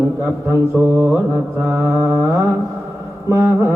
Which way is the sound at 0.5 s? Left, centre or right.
Right.